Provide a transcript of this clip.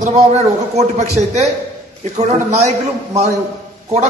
చంద్రబాబు నాయుడు 1 కోటి పక్షి అయితే ఇక్కడ ఉన్న నాయకులు మా కూడా.